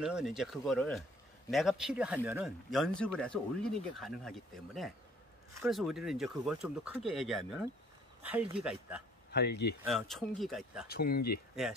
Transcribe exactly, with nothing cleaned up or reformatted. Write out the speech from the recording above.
이제 그거를 내가 필요하면은 연습을 해서 올리는 게 가능하기 때문에, 그래서 우리는 이제 그걸 좀 더 크게 얘기하면은 활기가 있다. 활기. 어, 총기가 있다. 총기. 예.